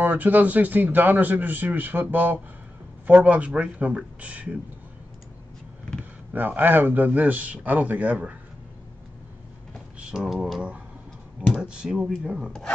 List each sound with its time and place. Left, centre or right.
0.0 s speech: right
6.3 s speech: right
9.9 s speech: centre
11.6 s speech: centre